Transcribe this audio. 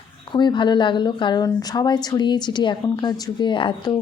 খুবই ভালো লাগলো, কারণ সবাই ছড়িয়ে ছিটিয়ে এখনকার যুগে এত।